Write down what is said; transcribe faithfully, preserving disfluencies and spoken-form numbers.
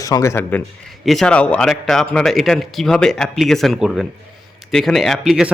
সঙ্গে থাকবেন। এছাড়াও আরেকটা, আপনারা এটা কিভাবে অ্যাপ্লিকেশান করবেন? তো এখানে অ্যাপ্লিকেশান।